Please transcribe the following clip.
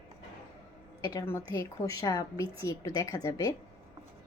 এটার মধ্যে খোসা বিচি একটু দেখা যাবে।